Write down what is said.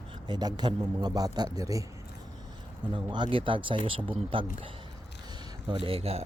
Kay daghan mo mga bata diri. Manang agi tag sayo sa buntag. O di ka.